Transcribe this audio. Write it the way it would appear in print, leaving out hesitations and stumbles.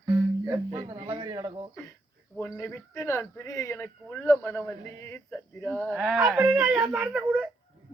எப்ப இந்த நல்ல காரியம் நடக்கும்? உன்னை விட்டு நான் பிரிய எனக்கு உள்ள மனமல்லியே சந்திரா. அப்படின்னா என் பணத்தை கொடு.